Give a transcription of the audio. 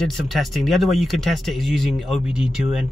Did some testing. The other way you can test it is using OBD2